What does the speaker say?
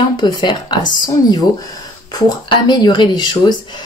Peut faire à son niveau pour améliorer les choses.